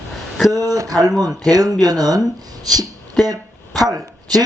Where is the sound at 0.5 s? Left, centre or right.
Right.